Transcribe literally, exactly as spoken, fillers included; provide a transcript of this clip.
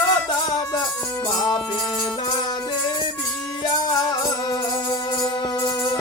দাদা বাপে না দেবিয়া।